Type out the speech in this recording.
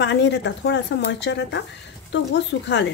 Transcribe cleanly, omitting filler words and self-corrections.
पानी रहता, थोड़ा सा मॉइस्चर रहता, तो वो सुखा लेना।